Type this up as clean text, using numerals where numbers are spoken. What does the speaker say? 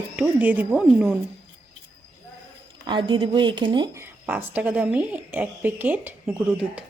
একটু দিয়ে দিব নুন, আর দিয়ে দেবো এখানে 5 টাকা দামি এক প্যাকেট গুঁড়ো দুধ।